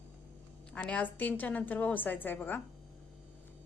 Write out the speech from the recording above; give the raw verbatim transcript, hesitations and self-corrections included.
आणि आज तीनच्या नंतर ववसायचं आहे बघा.